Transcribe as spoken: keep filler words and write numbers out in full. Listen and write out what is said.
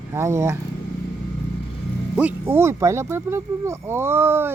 หาเหยื่อ อุ้ยอุ้ยไปแล้วไปแล้วไปแล้วไปแล้วโอ้ย